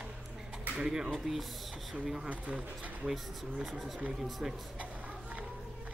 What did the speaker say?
Gotta get all these so we don't have to waste some resources making sticks.